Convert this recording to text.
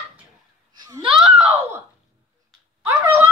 No! Armor.